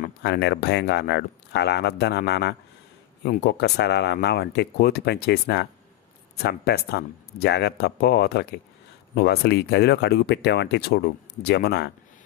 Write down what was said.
అని నిర్భయంగా అన్నాడు. అలా అనద్దని అన్నానా? ఇంకొకసారి అలా అన్నావంటే కోతి పని చేసినా చంపేస్తాను. జాగ్రత్త, పో అవతలకి. నువ్వు అసలు ఈ గదిలోకి అడుగు పెట్టావంటే చూడు జమున.